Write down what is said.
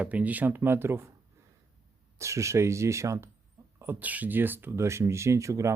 50 metrów, 3,60 od 30 do 80 g.